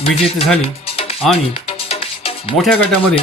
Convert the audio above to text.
विजेते झाली आणि मोठ्या गटामध्ये.